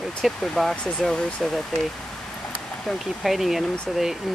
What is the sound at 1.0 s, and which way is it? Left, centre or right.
Speech, centre.